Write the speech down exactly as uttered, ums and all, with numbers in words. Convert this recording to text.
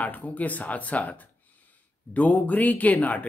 नाटकों के साथ साथ डोगरी के नाटक।